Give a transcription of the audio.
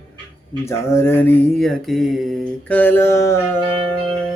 జారనీయకే కళా.